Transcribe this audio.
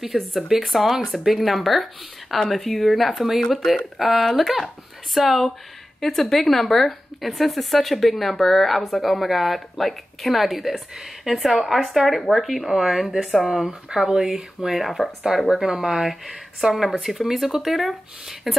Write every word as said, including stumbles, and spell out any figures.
Because it's a big song, it's a big number. Um, if you're not familiar with it, uh, look up. So it's a big number, and since it's such a big number, I was like, oh my God, like, can I do this? And so I started working on this song probably when I started working on my song number two for musical theater. And so